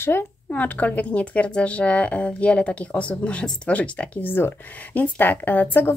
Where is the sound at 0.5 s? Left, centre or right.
Left.